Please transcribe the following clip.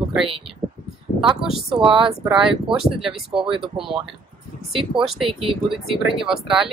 Україні. Також СОА збирає кошти для військової допомоги. Всі кошти, які будуть зібрані в Австралії,